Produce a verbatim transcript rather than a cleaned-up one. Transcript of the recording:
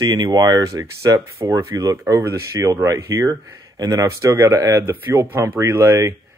Any wires except for if you look over the shield right here. And then I've still got to add the fuel pump relay.